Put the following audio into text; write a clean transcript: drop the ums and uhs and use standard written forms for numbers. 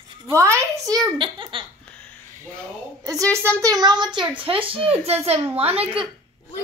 Why is your... Well... Is there something wrong with your tushy? It doesn't want to go...